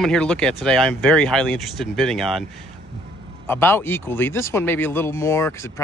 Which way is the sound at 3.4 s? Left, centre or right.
Centre.